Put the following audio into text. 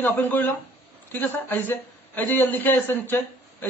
Open কৰি ল'ম, ঠিক আছে? আহিছে, এই যে ইয়াত লিখা আছে নিশ্চয়। এই।